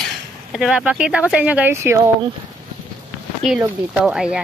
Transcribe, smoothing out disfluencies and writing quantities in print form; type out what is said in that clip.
At ipapakita ko sa inyo guys yung ilog dito. Ayan.